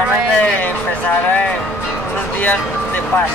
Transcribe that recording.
Ganas de empezar unos días de paz.